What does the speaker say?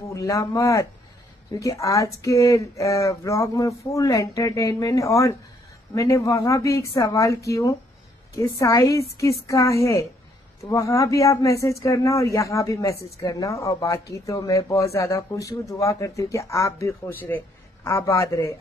भूलना मत, क्योंकि आज के व्लॉग में फुल एंटरटेनमेंट है। और मैंने वहां भी एक सवाल की हूँ कि साइज किसका है, तो वहां भी आप मैसेज करना और यहाँ भी मैसेज करना। और बाकी तो मैं बहुत ज्यादा खुश हूँ, दुआ करती हूँ कि आप भी खुश रहे, आबाद रहे।